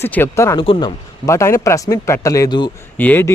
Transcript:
చెప్తారు అనుకున్నాం. బట్ ఆయన ప్రెస్ మీట్ పెట్టలేదు. ఏ.